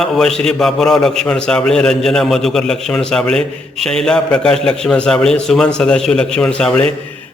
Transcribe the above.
व श्री बापूराव लक्ष्मण साबळे, रंजना मधुकर लक्ष्मण साबळे, शैला प्रकाश लक्ष्मण साबळे, सुमन सदाशिव लक्ष्मण साबळे.